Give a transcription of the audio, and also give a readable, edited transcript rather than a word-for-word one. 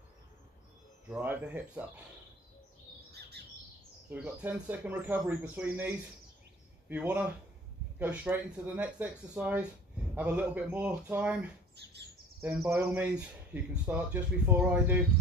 Drive the hips up. So we've got 10-second recovery between these. If you want to go straight into the next exercise, have a little bit more time, then by all means, you can start just before I do.